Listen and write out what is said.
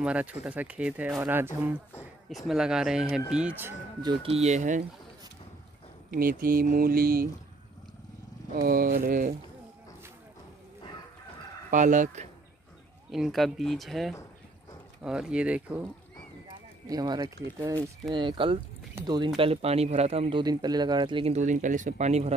हमारा छोटा सा खेत है और आज हम इसमें लगा रहे हैं बीज, जो कि ये है मेथी, मूली और पालक, इनका बीज है। और ये देखो, ये हमारा खेत है। इसमें कल 2 दिन पहले पानी भरा था, हम 2 दिन पहले लगा रहे थे, लेकिन 2 दिन पहले इसमें पानी भरा।